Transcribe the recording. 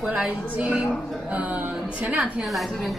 回来已经，前两天来这边。